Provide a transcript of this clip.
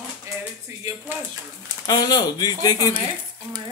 Add it to your pleasure. I don't know. Do you think it?